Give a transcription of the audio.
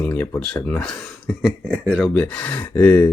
Mi niepotrzebna. Robię.